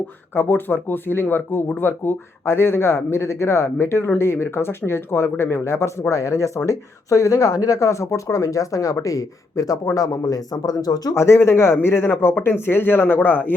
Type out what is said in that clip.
Cupboards work, ceiling work, wood work, అదేవిధంగా మీ దగ్గర material ఉండి మీరు కన్స్ట్రక్షన్ చేయించుకోవాలనుకుంటే మేము లేబర్స్ని కూడా అరేంజ్ చేస్తామండి. సో ఈ విధంగా అన్ని రకాల సపోర్ట్స్ కూడా మేము చేస్తాం కాబట్టి మీరు తప్పకుండా మమ్మల్ని సంప్రదించవచ్చు. అదేవిధంగా మీరు ఏదైనా ప్రాపర్టీని సేల్ చేయాలన్నా కూడా ఈ